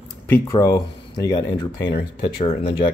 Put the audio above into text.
Pete Crow. Then you got Andrew Painter, he's pitcher, and then Jack.